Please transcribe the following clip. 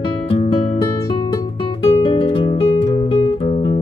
(no speech)